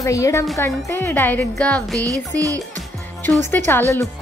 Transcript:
వేయడం కంటే డైరెక్ట్గా వేసి చూస్తే చాలా లుక్.